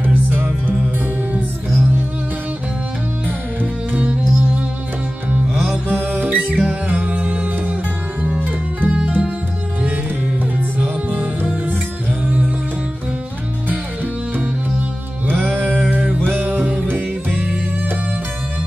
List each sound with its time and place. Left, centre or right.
0.0 s music: right
3.9 s music: right
5.5 s music: centre
5.9 s music: right
10.8 s music: right
15.3 s music: right